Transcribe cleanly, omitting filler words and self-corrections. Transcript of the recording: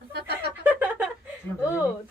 지금 오.